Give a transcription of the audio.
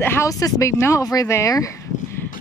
Houses, babe, no? Over there.